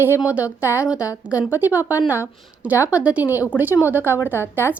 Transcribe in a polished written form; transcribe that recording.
हे मोदक तयार होतात. गणपती बाप्पांना ज्या पद्धतीने उकडीचे मोदक आवडतात त्याच.